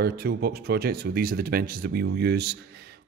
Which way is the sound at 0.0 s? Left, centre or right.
Right.